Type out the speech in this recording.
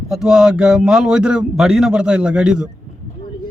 ಅಥವಾ ಮಾಲ್ ಒಯ್ದರೆ ಬಾಡಿಗೆನ ಬರ್ತಾ ಇಲ್ಲ ಗಾಡಿದು.